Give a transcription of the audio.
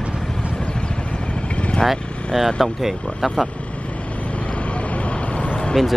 Đấy, đây là tổng thể của tác phẩm. Bên dưới.